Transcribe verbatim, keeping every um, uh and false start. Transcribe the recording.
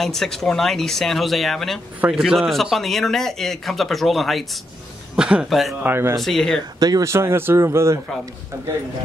nine six four nine East San Jose Avenue. Frank If you look us up on the internet, it comes up as Rowland Heights. But all right, man. We'll see you here. Thank you for showing us the room, brother. No problem. I'm getting.